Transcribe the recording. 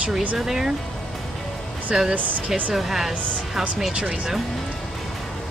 Chorizo there. So this queso has house-made chorizo.